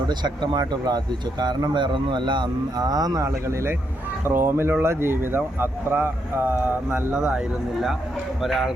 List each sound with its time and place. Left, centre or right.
0.1 s a man's voice: right
4.3 s speech: right
8.4 s speech: centre